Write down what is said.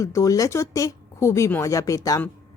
দোলনা চড়তে খুবই মজা পেতাম।